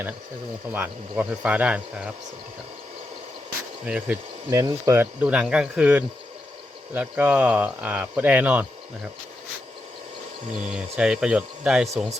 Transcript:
นะใช้สว่างอุปกรณ์ไฟฟ้าได้นะครับสวัสดีครับ นี่ก็คือเน้นเปิดดูหนังกลางคืน แล้วก็ เปิดแอร์นอนนะครับ มีใช้ประโยชน์ได้สูง